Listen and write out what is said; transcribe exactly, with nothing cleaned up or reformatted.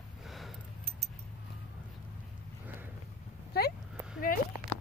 Hey, you ready?